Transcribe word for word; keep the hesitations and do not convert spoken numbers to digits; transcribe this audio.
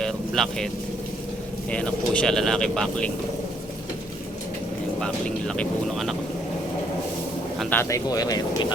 Blackhead. Ayan na po siya, lalaki, backling. Ayan, backling, laki po ng anak. Ang tatay po, ere, ere.